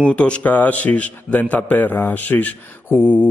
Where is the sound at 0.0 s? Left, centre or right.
Centre.